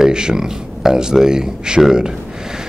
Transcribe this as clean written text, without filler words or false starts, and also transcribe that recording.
As they should.